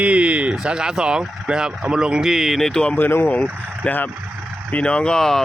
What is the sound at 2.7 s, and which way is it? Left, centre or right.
Speech, centre.